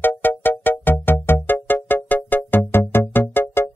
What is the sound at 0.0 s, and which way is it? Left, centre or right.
Music, left.